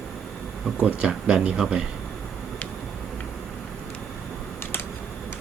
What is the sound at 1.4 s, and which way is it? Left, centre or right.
Speech, centre.